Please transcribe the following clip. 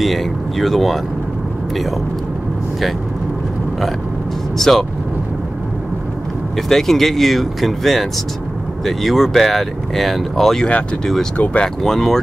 Being, you're the one, Neo. Okay? All right. So, if they can get you convinced that you were bad and all you have to do is go back one more